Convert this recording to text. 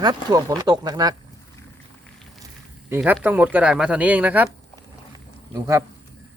ครับช่วงฝนตกหนักๆ นี่ครับทั้งหมดก็ได้มาเท่านี้เองนะครับ ดูครับ